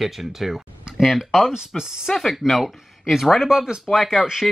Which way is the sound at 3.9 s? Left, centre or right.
Left.